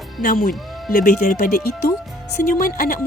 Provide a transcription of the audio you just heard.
Namun, lebih daripada itu, senyuman anak.